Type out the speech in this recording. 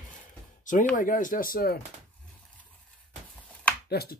So anyway, guys, that's the